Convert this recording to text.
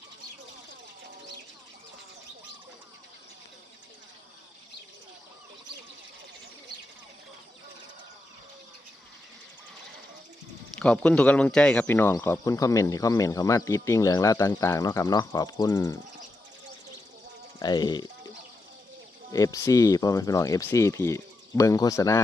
ขอบคุณทุกกำลังใจครับพี่น้อง ขอบคุณคอมเมนต์ที่คอมเมนต์เข้ามาติติงเรื่องราวต่างๆเนาะครับเนาะ ขอบคุณ ไอ้ FC พ่อแม่พี่น้อง FC ที่เบิ่งโฆษณา